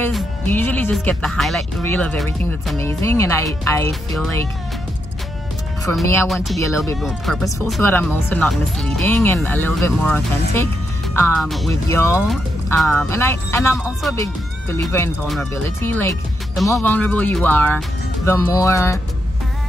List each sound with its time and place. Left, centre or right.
0.0 s speech: centre
5.9 s speech: centre